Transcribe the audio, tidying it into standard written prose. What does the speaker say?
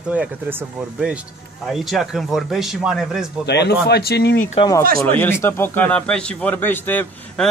Ăia, că trebuie să vorbești. Aici când vorbești și manevrezi Dar el nu face nimic cam acolo. El stă pe canapea și vorbește.